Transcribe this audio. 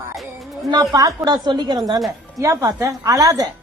நான் பார்க்க கூடாது சொல்லிக்கிறேன் தானே, ஏன் பார்த்த? அழாத.